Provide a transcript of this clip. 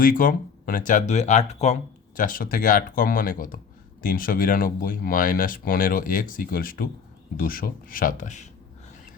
2 কম মানে 4 2 8 কম, 400 থেকে 8 কম মানে কত? 392 minus 15 x equals to 227।